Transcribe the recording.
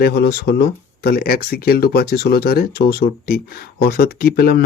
হলো 16, তাহলে x equal to পাচ্ছি 16 4 64। অর্থাৎ কি পেলাম না?